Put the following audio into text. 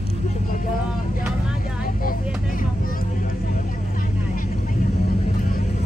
យកមកយកឲ្យពូវាទៅមក។